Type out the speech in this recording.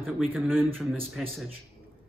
That we can learn from this passage.